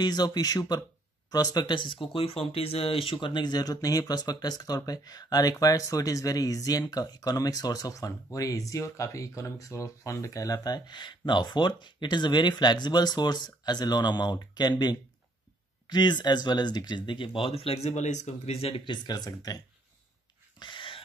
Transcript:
Of issue पर prospectus, इसको कोई फॉर्मेलिटीज इशू करने की जरूरत नहीं है प्रोस्पेक्टस के तौर पे, are required, so it is very easy and economic source of fund. और ये इजी और काफ़ी economic source of fund कहलाता है। Now fourth, it is a very flexible source as a loan amount can be increase as well as decrease. देखिए बहुत ही flexible है, इसको इंक्रीज या डिक्रीज कर सकते हैं।